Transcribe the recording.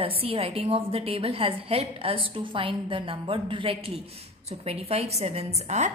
See, writing of the table has helped us to find the number directly. So 25 sevens are